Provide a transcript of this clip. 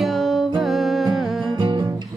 Over.